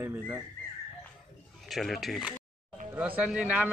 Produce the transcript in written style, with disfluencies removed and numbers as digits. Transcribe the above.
नहीं मिला। चलिए ठीक। रोशन जी नाम।